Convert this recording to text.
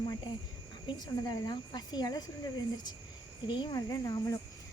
மாட்டேன் அப்படின்னு சொன்னதால தான் பசியால் சுருண்டு விழுந்துருச்சு. இதே மாதிரி தான் நாமளும்.